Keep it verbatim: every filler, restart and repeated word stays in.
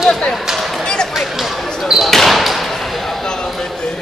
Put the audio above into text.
Inappropriate.